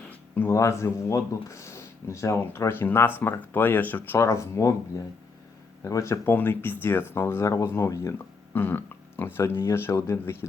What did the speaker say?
Влазив в воду, вже вон трохи насмарк, то я ще вчора змок, блядь. Короче, повний піздець, ну, але зараз знов їду. Сьогодні є ще один вихід.